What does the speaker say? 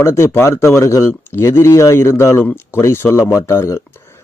படத்தை பார்த்தவர்கள் எதிரியாய் இருந்தாலும் குறை சொல்ல மாட்டார்கள்.